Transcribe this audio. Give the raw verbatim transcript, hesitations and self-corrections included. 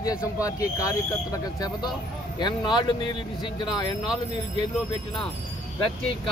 Telugu Desam party కార్యకర్తలకు శపథం. ఎన్నాళ్ళు మీరు హింసించినా, ఎన్నాళ్ళు మీరు జైల్లో పెట్టినా ప్రతి.